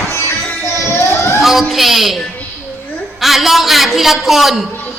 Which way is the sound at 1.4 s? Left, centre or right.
Centre.